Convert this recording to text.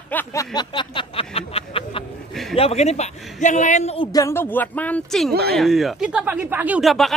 Ya begini Pak, yang lain udang tuh buat mancing Pak ya. Iya. Kita pagi-pagi udah bakar.